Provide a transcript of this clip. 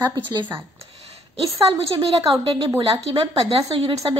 था पिछले साल। इस साल मुझे मेरे अकाउंटेंट ने बोला कि मैम 1500 यूनिट्स हमें।